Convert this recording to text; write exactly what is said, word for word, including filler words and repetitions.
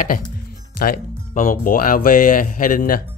Này. Đấy, và một bộ a vê Heading nha.